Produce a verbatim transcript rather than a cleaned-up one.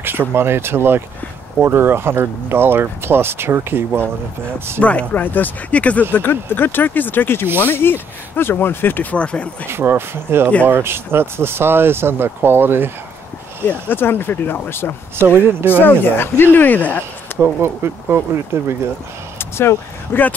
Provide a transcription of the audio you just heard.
Extra money to like order a hundred dollar plus turkey well in advance. You know? Right, right. Those, yeah, because the, the good the good turkeys, the turkeys you want to eat, those are one fifty for our family. For our, yeah, Yeah. large. That's the size and the quality. Yeah, that's a hundred fifty dollars. So, So we didn't do any of that. so yeah, we didn't do any of that. What, what, what, what did we get? So we got.